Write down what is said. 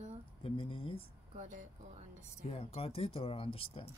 The meaning is? Got it or understand. Yeah, got it or understand.